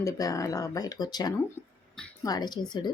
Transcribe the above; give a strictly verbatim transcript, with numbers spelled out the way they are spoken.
అలా బయటకు వచ్చాను, వాడే చేసాడు.